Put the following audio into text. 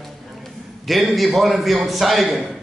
Denn wie wollen wir uns zeigen?